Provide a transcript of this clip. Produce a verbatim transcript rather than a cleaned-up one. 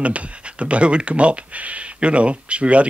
The, the bow would come up, you know, so we had.